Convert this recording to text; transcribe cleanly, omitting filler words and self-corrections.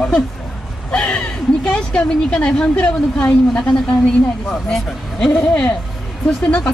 2回しか見に行かないファンクラブの会員もなかなかね、いないですよね。そしてなんか。